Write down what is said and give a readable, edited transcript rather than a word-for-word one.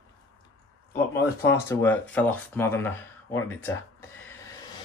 A lot more of this plaster work fell off more than I wanted it to.